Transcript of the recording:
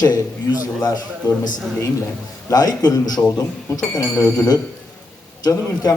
Yüzyıllar görmesi dileğimle layık görülmüş oldum bu çok önemli ödülü. Canım ülkem.